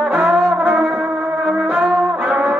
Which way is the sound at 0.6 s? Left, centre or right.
Right.